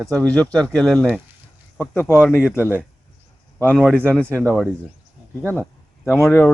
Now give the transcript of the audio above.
याचा बीजोपचार केलेला नाही, फक्त फवारणी घेतलेलं आहे पानवाडीचं आणि सेंडावाडीचं. ठीक आहे ना? त्यामुळे.